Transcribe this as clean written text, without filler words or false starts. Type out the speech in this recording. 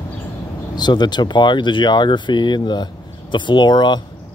So the topography, the geography, and the flora.